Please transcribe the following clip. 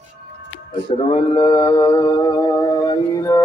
أشهد أن لا إله.